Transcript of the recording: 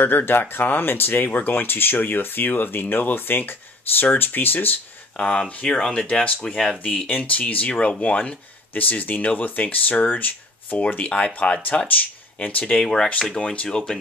Com, and today we're going to show you a few of the Novothink Surge pieces. Here on the desk we have the NT01. This is the Novothink Surge for the iPod Touch, and today we're actually going to open